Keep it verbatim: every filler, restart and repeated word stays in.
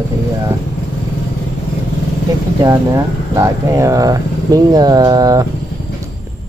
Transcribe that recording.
Thì uh, cái phía trên nữa là cái uh, miếng uh,